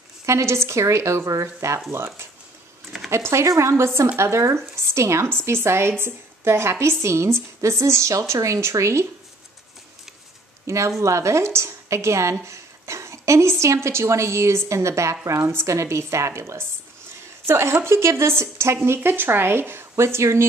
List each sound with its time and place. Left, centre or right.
0.3 s a woman's voice: right
5.3 s a woman's voice: right
11.0 s a woman's voice: right
18.9 s speech: right